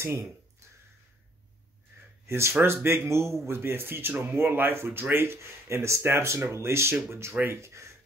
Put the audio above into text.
His first big move was being featured on More Life with Drake and establishing a relationship with Drake.